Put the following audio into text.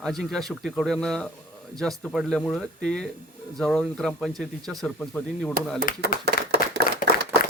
अजिंक्य अशोक टेकवडे यांना जास्त पडल्यामुळं ते जवळ ग्रामपंचायतीच्या सरपंचपदी निवडून आल्याची घोषित.